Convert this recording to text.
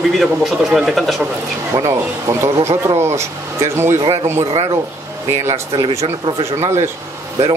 Vivido con vosotros durante tantas jornadas. Bueno, con todos vosotros, que es muy raro, muy raro, ni en las televisiones profesionales, ver a